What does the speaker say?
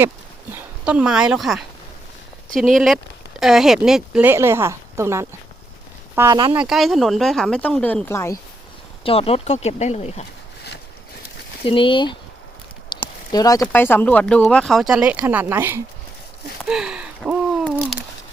ก็บ ต้นไม้แล้วค่ะ ทีนี้เล็ดเห็ดนี่เละเลยค่ะ ตรงนั้น ป่านั้นนะใกล้ถนนด้วยค่ะ ไม่ต้องเดินไกล จอดรถก็เก็บได้เลยค่ะ ทีนี้ เดี๋ยวเราจะไปสำรวจดูว่าเขาจะเละขนาดไหน โอ้